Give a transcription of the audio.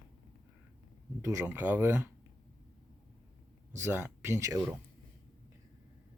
Dużą kawę za 5 euro.